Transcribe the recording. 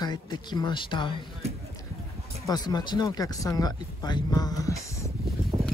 帰ってきました。バス待ちのお客さんがいっぱいいます。